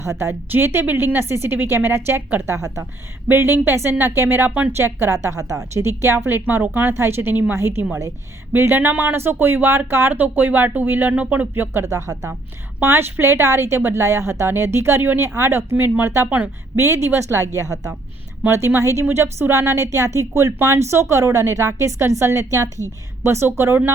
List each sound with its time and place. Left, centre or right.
0.0 s a woman's voice: right
3.2 s a woman's voice: right
4.8 s a woman's voice: right
5.4 s a woman's voice: right
8.5 s speech: right
12.8 s a woman's voice: right
17.5 s a woman's voice: right
18.5 s a woman's voice: right